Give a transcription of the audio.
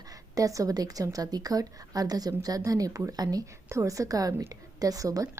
त्याचसोबत 1 चमचा तिखट, अर्धा चमचा धनेपूड आणि थोडंसं काळं मीठ, त्याचसोबत.